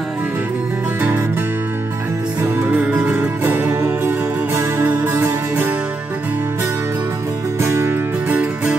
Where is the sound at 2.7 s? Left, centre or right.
Right.